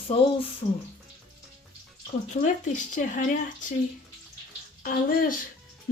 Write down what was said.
Соусу. Котлети ще гарячі, але ж.